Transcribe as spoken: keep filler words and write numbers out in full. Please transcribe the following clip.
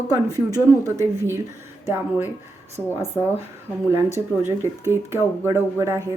Confusion होतं ते wheel त्यामुळे. सो असं मुलांचे प्रोजेक्ट इतके इतके अवघड अवघड आहेत.